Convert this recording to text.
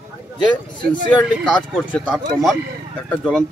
যে সিনসিয়ারলি কাজ করছে তার প্রমাণ একটা জ্বলন্ত।